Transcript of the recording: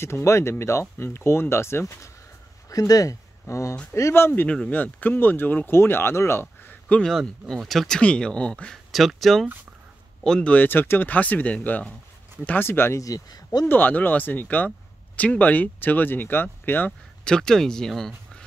동반이 됩니다. 고온 다습. 근데 일반 비누르면 근본적으로 고온이 안 올라와. 그러면 적정이에요. 적정 온도에 적정 다습이 되는 거야. 다습이 아니지. 온도가 안 올라갔으니까 증발이 적어지니까 그냥 적정이지.